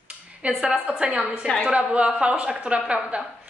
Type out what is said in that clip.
Więc teraz oceniamy się, która była fałsz, a która prawda.